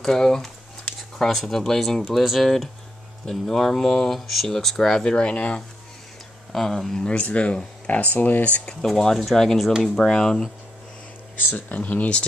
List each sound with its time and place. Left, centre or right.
0.0 s speech: centre
5.2 s speech: left
6.5 s speech: centre
7.2 s speech: left
8.8 s speech: centre
11.5 s speech: left